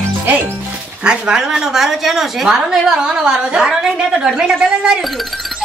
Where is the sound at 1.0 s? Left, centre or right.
Centre.